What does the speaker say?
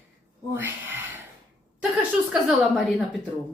Ой. Так а що сказала Маріна Петровна?